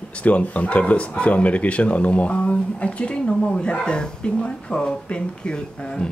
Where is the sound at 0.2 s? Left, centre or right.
Left.